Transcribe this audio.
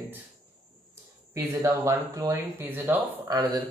PZ of one chlorine, PZ of another.